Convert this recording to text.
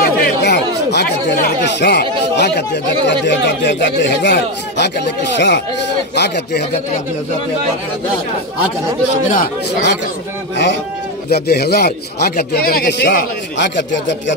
2000 আগে 2000 2100 আগে 2000 2000 2000 2000 আগে 2100 আগে 2000 2000 2000 2000 আগে 2100 আগে হ্যাঁ 2000 আগে 2000 2100 আগে 2000।